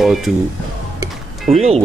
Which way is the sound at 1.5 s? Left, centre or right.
Right.